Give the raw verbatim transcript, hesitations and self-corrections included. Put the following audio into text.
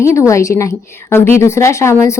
धुवायचे नाही. अगदी दुसरा श्रावण.